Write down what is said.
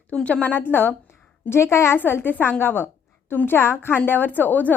तुमच्या मनातलं जे काय असेल ते सांगावं. तुमच्या खांद्यावरचं ओझं.